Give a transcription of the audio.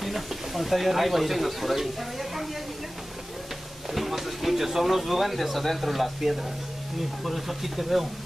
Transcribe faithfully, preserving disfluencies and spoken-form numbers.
Mira, está ahí arriba. Hay bocinas por ahí. Nomás escucha, son los duendes adentro de las piedras. Sí, por eso aquí te veo.